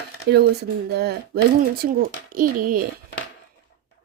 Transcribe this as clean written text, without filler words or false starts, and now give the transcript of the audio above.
이러고 있었는데 외국인 친구 1이.